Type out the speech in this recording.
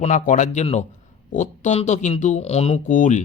করার জন্য অত্যন্ত কিন্তু অনুকূল।